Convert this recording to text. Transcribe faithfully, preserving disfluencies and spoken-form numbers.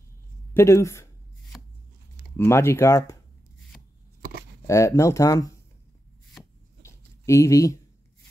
Pidoof, Magikarp, uh, Meltan, Eevee.